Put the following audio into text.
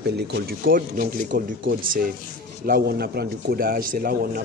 L'école du code. Donc l'école du code, c'est là où on apprend du codage, c'est là où on